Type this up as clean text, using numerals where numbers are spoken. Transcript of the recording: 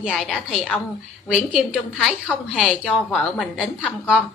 Dài đó thì ông Nguyễn Kim Trung Thái không hề cho vợ mình đến thăm con.